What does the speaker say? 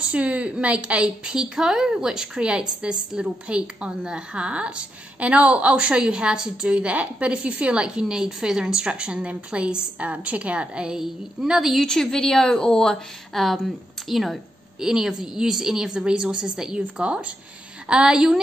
To make a picot, which creates this little peak on the heart, and I'll show you how to do that. But if you feel like you need further instruction, then please check out another YouTube video, or you know, use any of the resources that you've got. You'll